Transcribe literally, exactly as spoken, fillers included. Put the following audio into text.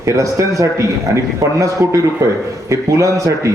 हे रस्त्यांसाठी आणि पन्नास कोटी रुपये हे पुलांसाठी.